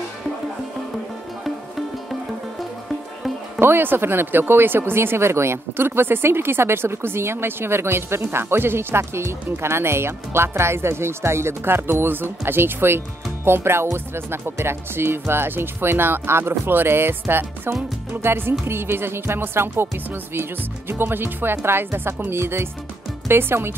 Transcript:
Oi, eu sou a Fernanda Pittelkow e esse é o Cozinha Sem Vergonha. Tudo que você sempre quis saber sobre cozinha, mas tinha vergonha de perguntar. Hoje a gente tá aqui em Cananéia, lá atrás da gente tá a Ilha do Cardoso. A gente foi comprar ostras na cooperativa, a gente foi na agrofloresta. São lugares incríveis, a gente vai mostrar um pouco isso nos vídeos, de como a gente foi atrás dessa comida, especialmente